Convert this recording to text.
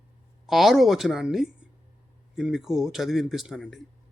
6వ వచనాన్ని నేను మీకు చదివి వినిపిస్తానండి.